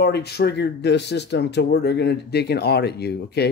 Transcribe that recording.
Already triggered the system to where they can audit you, okay?